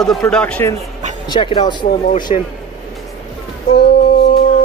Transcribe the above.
The production. Check it out, slow motion. Oh.